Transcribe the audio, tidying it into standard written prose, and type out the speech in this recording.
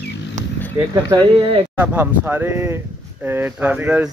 एक कट्टा ये है। अब हम सारे ट्रैवलर्स।